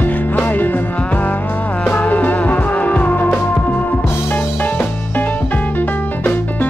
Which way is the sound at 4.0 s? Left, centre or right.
Left.